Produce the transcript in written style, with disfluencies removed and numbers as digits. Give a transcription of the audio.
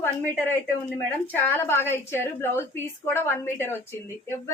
1 metre అయితే ఉంది madam. చాలా బాగా ఇచ్చారు. బ్లౌజ్ పీస్ కూడా 1 మీటర్ వచ్చింది.